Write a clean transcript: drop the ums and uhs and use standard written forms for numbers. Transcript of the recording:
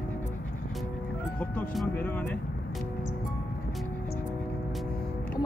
겁도 없이 막 내려가네.